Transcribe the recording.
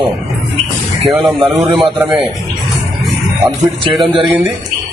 కేవలం నలుగురిని మాత్రమే అన్ఫిట్ చేయడం జరిగింది.